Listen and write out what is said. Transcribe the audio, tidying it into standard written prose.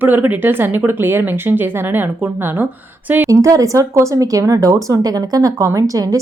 ఇప్పుడు వరకు డీటెయిల్స్ అన్ని కూడా క్లియర్ మెన్షన్ చేశానని అనుకుంటున్నాను. సో ఇంకా రిసార్ట్ కోసం మీకు ఏమైనా డౌట్స్ ఉంటే కనుక నాకు కామెంట్ చేయండి.